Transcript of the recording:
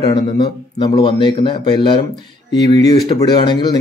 നിന്ന് നമ്മൾ വന്നേക്കുന്നത്. അപ്പോൾ എല്ലാവരും ഈ വീഡിയോ ഇഷ്ടപ്പെടുകയാണെങ്കിൽ.